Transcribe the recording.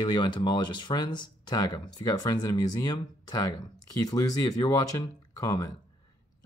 Paleoentomologist friends, tag them. If you got friends in a museum, tag them. Keith Luzzi, if you're watching, comment.